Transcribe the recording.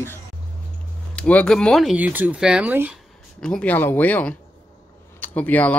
Well, good morning, YouTube family. I hope y'all are well. Hope y'all